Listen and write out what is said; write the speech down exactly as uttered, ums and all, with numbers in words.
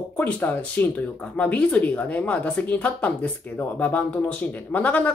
っこりしたシーンというか、まあ、ビーズリーがね、まあ、打席に立ったんですけど、まあ、バントのシーンでね、まあ、なかな